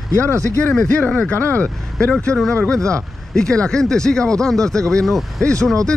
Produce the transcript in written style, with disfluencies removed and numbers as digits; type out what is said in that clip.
Y ahora si quiere me cierran el canal, pero es que es una vergüenza. Y que la gente siga votando a este gobierno es una auténtica.